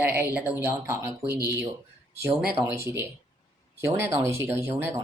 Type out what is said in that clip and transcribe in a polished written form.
အဲ့လက်သုံးချောင်းထောင်ခွေးနေတို့ယုံတဲ့ကောင်လေးရှိသေးတယ်။ယုံတဲ့ကောင်လေးရှိတော့ယုံတဲ့ကောင်။